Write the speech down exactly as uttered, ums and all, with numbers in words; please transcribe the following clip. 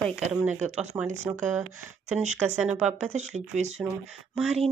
አይቀርም ነገ ጧት ማለት ነው። ትንሽ ከሰነባበተች ልጁ የሱ ነው ማሪ።